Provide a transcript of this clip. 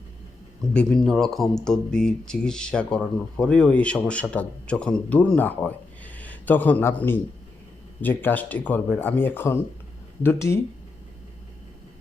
বিভিন্ন রকম তদবির চিকিৎসা করানোর পরেও এই সমস্যাটা যখন দূর না হয়, তখন আপনি যে কাজটি করবেন, আমি এখন দুটি।